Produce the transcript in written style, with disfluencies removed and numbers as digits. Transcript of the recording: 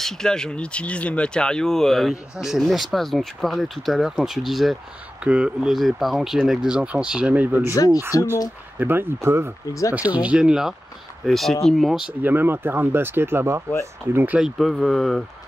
Recyclage, on utilise les matériaux. Bah oui. Ça, c'est l'espace dont tu parlais tout à l'heure quand tu disais que les parents qui viennent avec des enfants, si jamais ils veulent jouer au foot, eh ben ils peuvent. Parce qu'ils viennent là et c'est immense. Il y a même un terrain de basket là-bas. Ouais. Et donc là, ils peuvent.